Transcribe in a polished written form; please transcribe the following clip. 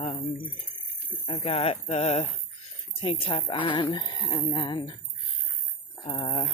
I've got the tank top on, and then